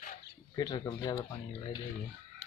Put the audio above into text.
پیٹر کول زیادہ پاݨی لائے جائیے۔